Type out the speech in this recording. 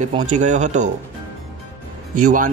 પહોંચી ગયો હતો. યુવાન.